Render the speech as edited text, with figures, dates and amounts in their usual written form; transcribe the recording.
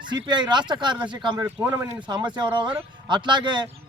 CPI రాష్ట్ర కార్యదర్శి comrade Kunamneni Sambasivarao గారు, అట్లాగే